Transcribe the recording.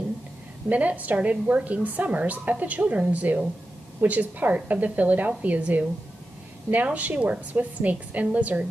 Minnette started working summers at the Children's Zoo, which is part of the Philadelphia Zoo. Now she works with snakes and lizards.